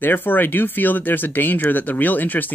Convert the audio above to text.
Therefore, I do feel that there's a danger that the real interesting